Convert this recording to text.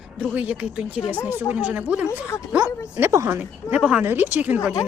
Другий який то інтересний, сьогодні вже не будемо. Ну, непоганий. Непоганий олівчик, він вроде.